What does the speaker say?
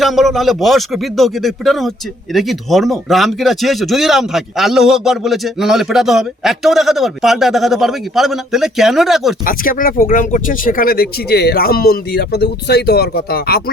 রাম বলো, নাহলে বয়স্ক বৃদ্ধকে পেটানো হচ্ছে। এটা কি ধর্ম? রামকে এরা চেয়েছে, যদি রাম থাকে আল্লাহু আকবার বলেছে, না নাহলে পেটাতে হবে। একটাও দেখাতে পারবে? পাল্টা দেখাতে পারবে কি? পারবে না। তাহলে কেন এটা করছে? আজকে আপনারা প্রোগ্রাম করছেন, সেখানে দেখছি যে রাম মন্দির, আপনাদের উৎসাহিত হওয়ার কথা। আপনারা।